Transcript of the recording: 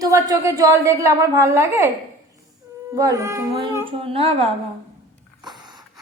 তোমার চোখে জল দেখলে আমার ভাল লাগে বলো? তোমার সোনা বাবা।